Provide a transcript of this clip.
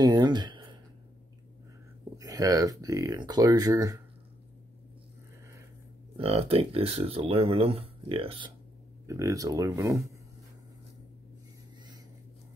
And we have the enclosure. Now, I think this is aluminum. Yes, it is aluminum.